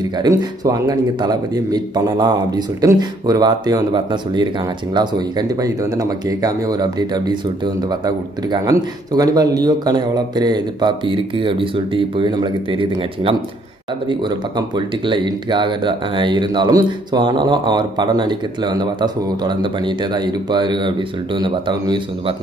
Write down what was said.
சொல்லியிருக்காரு. ஸோ அங்கே நீங்கள் தளபதியை மீட் பண்ணலாம் அப்படின்னு சொல்லிட்டு ஒரு வார்த்தையும் வந்து பார்த்தா சொல்லியிருக்காங்க ஆச்சுங்களா. ஸோ கண்டிப்பாக இது வந்து நம்ம கேட்காமே ஒரு அப்டேட் அப்படின்னு சொல்லிட்டு வந்து பார்த்தா கொடுத்துருக்காங்க. ஸோ கண்டிப்பாக லியோக்கான எவ்வளோ பெரிய எதிர்பார்ப்பு இருக்குது அப்படின்னு சொல்லிட்டு இப்போவே நம்மளுக்கு தெரியுதுங்க ஆச்சுங்களா. தளபதி ஒரு பக்கம் பொலிட்டிக்கலாக என்ட்ரி ஆகிறதா இருந்தாலும் ஸோ ஆனாலும் அவர் படம் நடிக்கிறதுல வந்து பார்த்தா ஸோ தொடர்ந்து பண்ணிகிட்டே தான் இருப்பார் அப்படின்னு சொல்லிட்டு வந்து பார்த்தா நியூஸ் வந்து பார்த்தா.